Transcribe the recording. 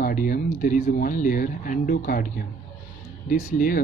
There is one layer, endocardium. This layer